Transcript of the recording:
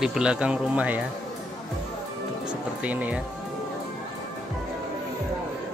Di belakang rumah ya. Tuh, seperti ini ya.